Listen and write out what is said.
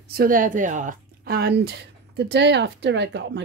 So there they are. And the day after I got my